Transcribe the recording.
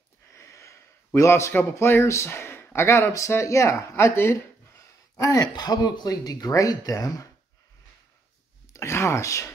We lost a couple players. I got upset. Yeah, I did. I didn't publicly degrade them. Gosh.